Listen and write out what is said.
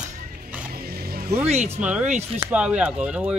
We reach, man. We reach which part we a go. Nuh worry.